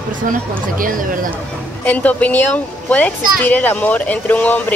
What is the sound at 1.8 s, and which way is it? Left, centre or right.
Speech, centre.